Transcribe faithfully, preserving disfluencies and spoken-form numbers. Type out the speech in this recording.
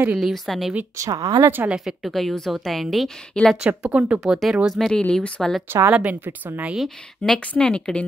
Leaves అనేవి చాలా చాలా ఎఫెక్టివ్గా యూజ్ అవుతాయండి. ఇలా చెప్పుకుంటూ పోతే రోజ్మెరీ లీవ్స్ వల్ల చాలా బెనిఫిట్స్ ఉన్నాయి. నెక్స్ట్ నేను ఇక్కడ.